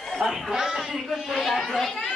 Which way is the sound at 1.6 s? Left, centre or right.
Centre.